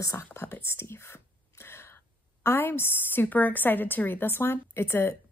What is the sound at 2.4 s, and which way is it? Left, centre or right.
A woman's voice, left.